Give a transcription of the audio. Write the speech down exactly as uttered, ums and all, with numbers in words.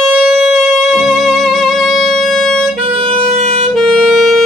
(no speech)